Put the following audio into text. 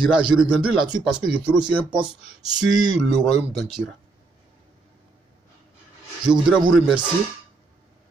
Je reviendrai là-dessus parce que je ferai aussi un post sur le royaume Denkyira. Je voudrais vous remercier.